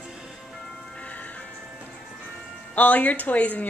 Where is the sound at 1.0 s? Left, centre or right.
Left.